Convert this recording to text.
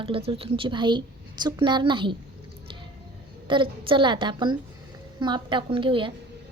लागलं तर तुमची भाई चुकणार नाही. तर चला आता आपण माप टाकून घेऊया.